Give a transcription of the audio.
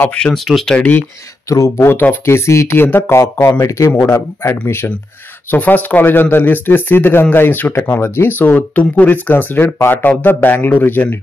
Options to study through both of KCET and the COMEDK mode of admission. So first college on the list is Siddaganga Institute of Technology. So Tumkur is considered part of the Bangalore region.